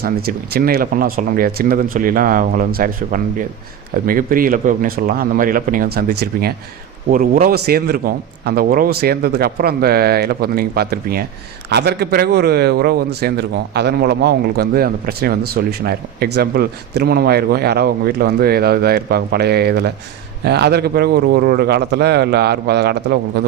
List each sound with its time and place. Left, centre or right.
0.0 s a man's voice: right